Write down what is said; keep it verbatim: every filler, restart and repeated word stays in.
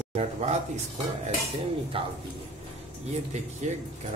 Minute बाद इसको ऐसे निकाल दिए। ये देखिए।